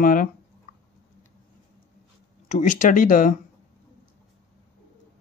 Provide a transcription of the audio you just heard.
हमारा to study the.